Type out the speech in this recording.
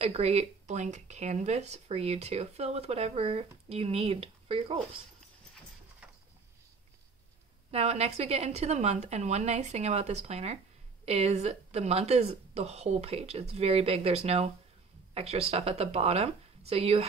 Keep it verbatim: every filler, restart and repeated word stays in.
a great blank canvas for you to fill with whatever you need for your goals. Now, next we get into the month, and one nice thing about this planner is the month is the whole page. It's very big. There's no extra stuff at the bottom. So you